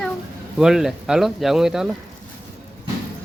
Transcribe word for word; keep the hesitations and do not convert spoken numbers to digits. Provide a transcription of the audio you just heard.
બોલ લે, હાલો જાવું હોય તો હાલો.